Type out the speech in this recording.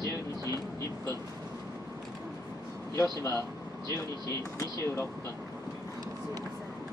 12時1分、広島12時26分。